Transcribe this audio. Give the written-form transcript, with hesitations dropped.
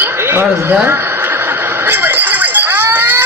What is that?